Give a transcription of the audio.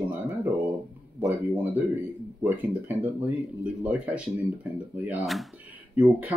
Nomad or whatever you want to do, work independently, live location independently. You'll come